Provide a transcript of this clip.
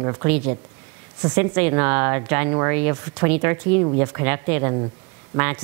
Of Collegiate. So since in January of 2013, we have connected and managed.